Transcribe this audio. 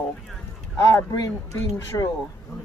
Or been through.